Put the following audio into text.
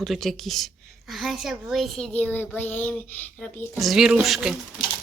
Будуть якісь Ага, щоб ви сиділи, бо я їм роблю там звірушки.